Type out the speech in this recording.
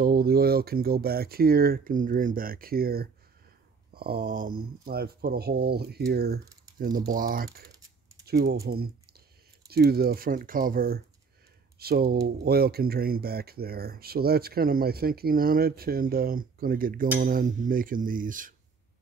So the oil can go back here, can drain back here. I've put a hole here in the block, two of them, to the front cover, so oil can drain back there. So that's kind of my thinking on it, and I'm going to get going on making these.